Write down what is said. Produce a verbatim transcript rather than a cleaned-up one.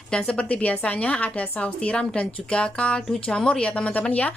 Dan seperti biasanya ada saus tiram dan juga kaldu jamur ya teman-teman ya.